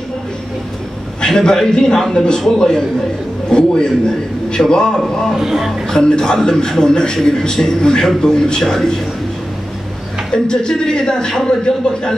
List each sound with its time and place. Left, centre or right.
1.2 s a man's voice: centre
3.4 s a man's voice: left
5.3 s speech: centre
5.9 s a man's voice: centre
10.3 s a man's voice: centre